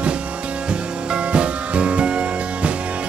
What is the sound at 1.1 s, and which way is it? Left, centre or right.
Music, right.